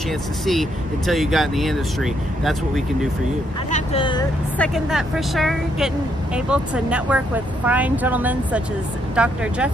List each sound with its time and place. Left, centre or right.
0.5 s speech: centre
3.7 s speech: centre
4.6 s speech: centre